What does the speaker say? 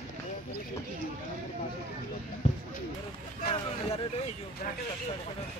1000 ହେଇଯିବ। 700 800 ଟଙ୍କା।